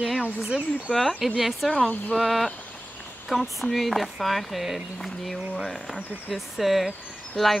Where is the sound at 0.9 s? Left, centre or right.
Centre.